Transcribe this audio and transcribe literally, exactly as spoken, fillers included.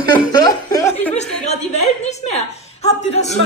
Ich verstehe gerade die Welt nicht mehr. Habt ihr das schon